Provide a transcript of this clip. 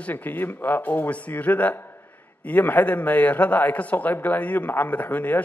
Iyo oo wasiirada iyo maxay meeyarada ay ka soo qayb galaan iyo maca madaxweyneyaasha.